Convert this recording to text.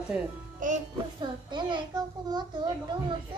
Ê, sổ té này có mua thứ đâu nó.